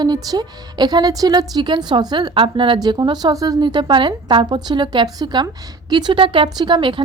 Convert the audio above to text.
নিচ্ছি। এখানে ছিল চিকেন সসেজ, আপনারা যে কোনো সসেজ নিতে পারেন। তারপর ছিল ক্যাপসিকাম, কিছুটা ক্যাপসিকাম এখানে।